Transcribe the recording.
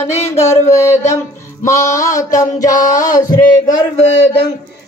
गर्वदं मातं जाश्री गर्वदं।